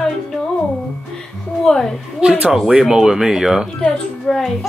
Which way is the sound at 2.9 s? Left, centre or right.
Centre.